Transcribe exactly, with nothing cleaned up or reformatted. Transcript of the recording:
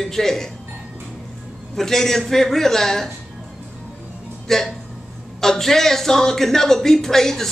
Jazz. But they didn't realize that a jazz song can never be played the